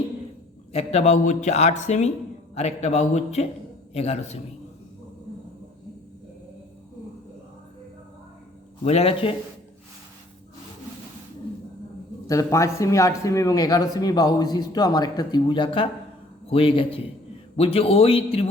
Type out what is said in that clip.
একটা বাহু হচ্ছে 8 সেমি আর একটা বাহু হচ্ছে 11 সেমি। বোঝা গেছে? তাহলে 5 সেমি, 8 সেমি এবং 11 সেমি বাহু বিশিষ্ট আমার একটা ত্রিভুজ আঁকা হয়ে গেছে। বলছে ওই ত্রিভুজ।